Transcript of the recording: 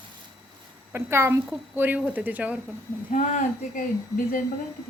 पण काम खूप कोरीव होतं त्याच्यावर पण. हा, ते काय डिझाईन बघा ना किती.